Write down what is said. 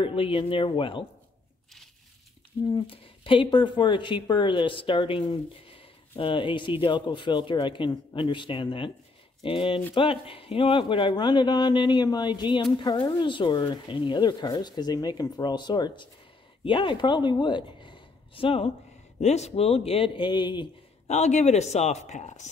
In there well. Paper for a cheaper, the starting ACDelco filter, I can understand that. But, you know what, would I run it on any of my GM cars or any other cars, because they make them for all sorts? Yeah, I probably would. So, this will get a, I'll give it a soft pass.